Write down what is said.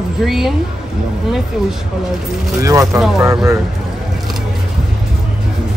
Green. No. Let me see which color green. So you want on primary?